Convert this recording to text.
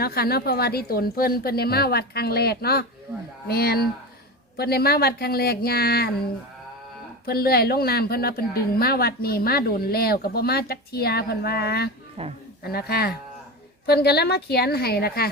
นาะค่ะเนาะเพราะว่าที่ตนเพิ่นได้มาวัดครั้งแรกเนาะ แมน เพิ่นได้มาวัดครั้งแรกงาน เพิ่นเลื่อยลงน้ำเพิ่นว่าเพิ่นดึงมาวัดนี้มาโดนแล้วก็บ่มาจักเทียเพิ่นว่า ค่ะ อันนะคะ เพิ่นก็เลยมาเขียนให้นะคะ